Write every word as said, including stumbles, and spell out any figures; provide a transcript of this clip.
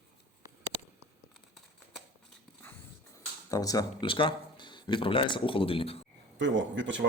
Та оця пляшка відправляється у холодильник. Пиво відпочиває.